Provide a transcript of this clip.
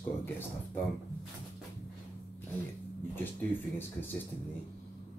Got to get stuff done, and you just do things consistently.